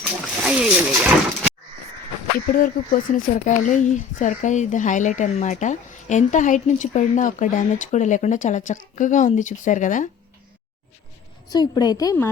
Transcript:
అయ్యయ్యయ్య. ఇప్పటి వరకు కోసిన సొరకాయలు ఈ సొరకాయ ఇది హైలైట్ అనమాట. ఎంత హైట్ నుంచి పడినా ఒక్క డ్యామేజ్ కూడా లేకుండా చాలా చక్కగా ఉంది, చూసారు కదా. సో ఇప్పుడైతే మా